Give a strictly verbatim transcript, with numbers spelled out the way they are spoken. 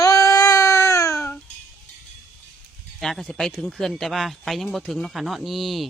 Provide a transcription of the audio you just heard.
จ้าก็สิไปถึงเขื่อนแต่ว่าไปยังบ่ถึงเนาะค่ะเนาะนี่